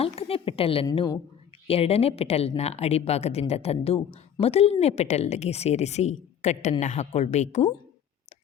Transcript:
ನಾಲ್ಕನೇ ಪೆಟಲನ್ನು ಎರಡನೇ ಪೆಟಲ್ನ ಅಡಿಭಾಗದಿಂದ ತಂದು ಮೊದಲನೇ ಪೆಟಲ್ಗೆ ಸೇರಿಸಿ ಕಟ್ಟನ್ನು ಹಾಕ್ಕೊಳ್ಬೇಕು.